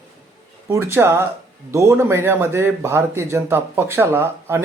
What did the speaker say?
पुढच्या 2 महिन्यामध्ये भारतीय जनता पक्षाला अनेक